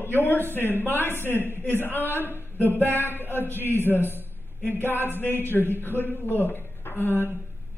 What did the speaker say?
Your sin, my sin, is on the back of Jesus. In God's nature, he couldn't look on.